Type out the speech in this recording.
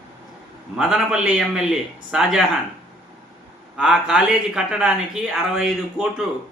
Madanapalle MLA Shahjahan ఆ college కట్టడానికి 65 కోట్లు.